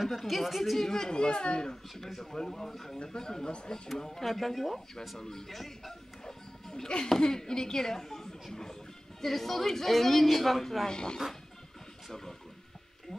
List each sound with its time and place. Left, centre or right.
0.3 s a woman's voice: centre
0.8 s a child's voice: centre
2.3 s speech: centre
3.0 s a child's voice: left
4.2 s a woman's voice: centre
6.2 s music: left
7.2 s speech: left
9.2 s a woman's voice: centre
10.9 s a child's voice: left